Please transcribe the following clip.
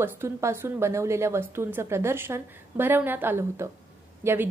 वस्तूंपासून बनवलेल्या वस्तूंचं प्रदर्शन भरवण्यात आलं होतं. या.